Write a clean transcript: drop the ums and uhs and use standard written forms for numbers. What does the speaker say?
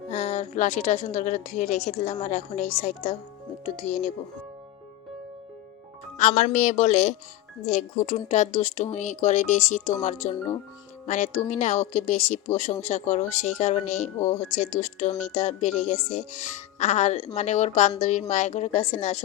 লাঠিটা সুন্দর করে ধুয়ে রেখে দিলাম, আর এখন এই সাইডটাও একটু ধুয়ে নেব। আমার মেয়ে বলে যে ঘুটুনটা দুষ্টুমি করে বেশি তোমার জন্য, মানে তুমি না ওকে বেশি প্রশংসা করো, সেই কারণেই ও হচ্ছে দুষ্টমিটা বেড়ে গেছে। আর মানে ওর বান্ধবীর মায়ের কাছে না।